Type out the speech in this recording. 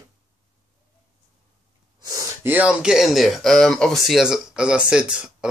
Yeah, I'm getting there. Obviously, as I said, I